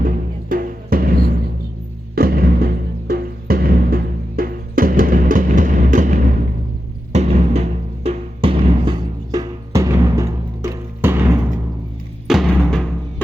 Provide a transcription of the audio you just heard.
(no speech)